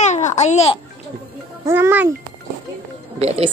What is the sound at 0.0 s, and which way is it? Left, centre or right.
Babbling, left.